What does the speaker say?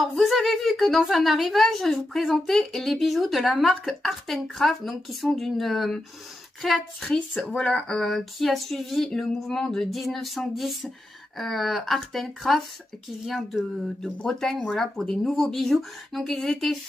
Alors, vous avez vu que dans un arrivage, je vous présentais les bijoux de la marque Art & Craft, donc qui sont d'une créatrice, voilà, qui a suivi le mouvement de 1910 Art & Craft, qui vient de Bretagne, voilà, pour des nouveaux bijoux. Donc ils étaient